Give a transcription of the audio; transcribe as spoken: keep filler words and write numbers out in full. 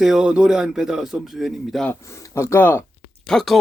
안녕하세요. 노래한 배달 썸수현입니다. 아까 카카오.